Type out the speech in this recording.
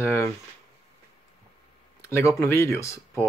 Lägga upp några videos på.